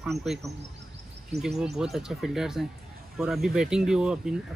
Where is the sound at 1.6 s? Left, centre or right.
Centre.